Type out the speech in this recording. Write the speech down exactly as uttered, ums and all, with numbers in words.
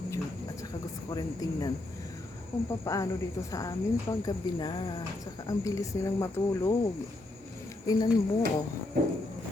At saka gusto ko rin tingnan kung papaano dito sa amin pag gabi na. At saka ang bilis nilang matulog. Tingnan mo, oh.